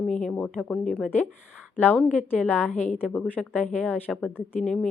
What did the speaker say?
मी हे मोठ्या कुंडीमध्ये लावून घेतलेलं आहे. इथे बघू शकता, हे अशा पद्धतीने मी.